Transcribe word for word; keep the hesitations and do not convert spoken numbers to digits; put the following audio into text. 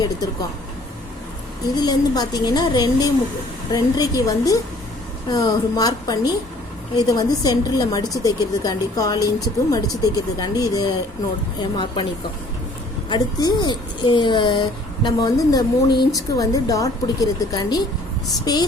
எடுத்திருக்கோம். இதுலேருந்து பார்த்தீங்கன்னா ரெண்டே மு ரெண்டரைக்கு வந்து ஒரு மார்க் பண்ணி இதை வந்து சென்டரில் மடித்து தைக்கிறதுக்காண்டி, கால் இன்ச்சுக்கு மடித்து தைக்கிறதுக்காண்டி இதை நோட் மார்க் பண்ணியிருக்கோம். அடுத்து நம்ம வந்து இந்த மூணு இன்ச்சுக்கு வந்து டாட் பிடிக்கிறதுக்காண்டி ஸ்பேஸ்.